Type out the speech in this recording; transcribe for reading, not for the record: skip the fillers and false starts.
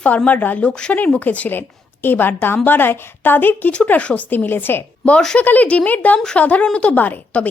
ফার্মাররা লোকসানের মুখে ছিলেন। এবার দাম বাড়ায় তাদের কিছুটা স্বস্তি মিলেছে। বর্ষাকালে ডিমের দাম সাধারণত বাড়ে, তবে।